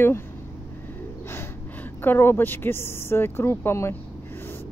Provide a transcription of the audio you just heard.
Коробочки з крупами.